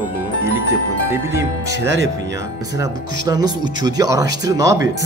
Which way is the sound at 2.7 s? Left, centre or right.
Right.